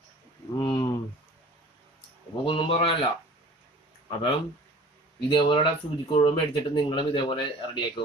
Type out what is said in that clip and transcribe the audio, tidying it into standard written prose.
അപ്പൊ ഒന്നും പറയാനില്ല. അപ്പം ഇതേപോലെയുള്ള സൂചിക്കൊഴുവ മേടിച്ചിട്ട് നിങ്ങളും ഇതേപോലെ റെഡിയാക്കി.